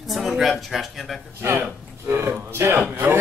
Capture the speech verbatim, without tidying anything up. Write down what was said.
Can someone grab the trash can back there? Jim. Jim. Jim.